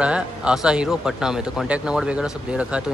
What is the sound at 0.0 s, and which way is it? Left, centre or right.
Speech, centre.